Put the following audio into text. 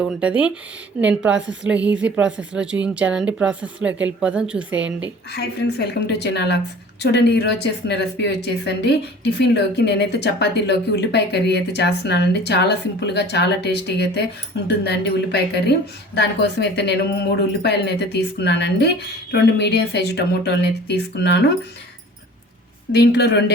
ఉంటుంది. నేను ప్రాసెస్లో ఈజీ ప్రాసెస్లో చూపించానండి. ప్రాసెస్లోకి వెళ్ళిపోదాం, చూసేయండి. Hi friends, welcome to చిన్నాలాక్స్. చూడండి, ఈరోజు చేసుకునే రెసిపీ వచ్చేసండి టిఫిన్లోకి నేనైతే చపాతీలోకి ఉల్లిపాయ కర్రీ అయితే చేస్తున్నానండి. చాలా సింపుల్గా చాలా టేస్టీగా అయితే ఉంటుందండి ఉల్లిపాయ కర్రీ. దానికోసం అయితే నేను 3 ఉల్లిపాయలను అయితే తీసుకున్నానండి. 2 మీడియం సైజు టమోటాలను అయితే తీసుకున్నాను. దీంట్లో 2